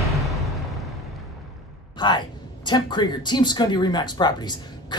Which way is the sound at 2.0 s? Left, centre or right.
Centre.